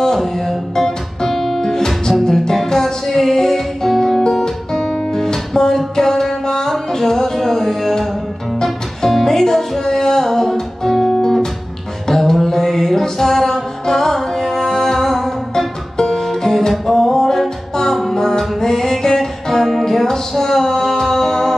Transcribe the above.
잠들 때까지 머릿결을 만져줘요. 믿어줘요. 나 원래 이런 사람 아니야. 그냥 오늘 밤만 내게 안겨서.